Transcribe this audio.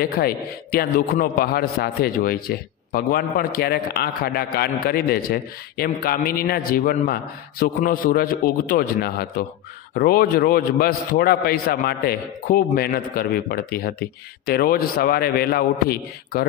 દેખાય ત્યાં દુઃખનો પહાડ સાથે જ હોય છે. ભગવાન પણ ક્યારેક આંખ આડા કાન કરી દે છે. એમ કામિનીના જીવનમાં સુખનો સૂરજ ઉગતો જ ન હતો. રોજ રોજ બસ થોડા પૈસા માટે ખૂબ મહેનત કરવી પડતી હતી. તે રોજ સવારે વહેલા ઉઠી ઘર